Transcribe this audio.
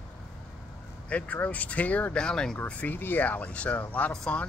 Ed Droste here down in Graffiti Alley. So a lot of fun.